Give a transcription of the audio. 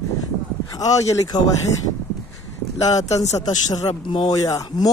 आगे लिखा हुआ है ला तंसा तशरब मोया।